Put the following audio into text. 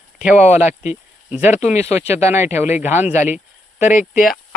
ठेवावं लागते. जर तुम्ही स्वच्छता नाही ठेवली, घाण झाली तर एक ते.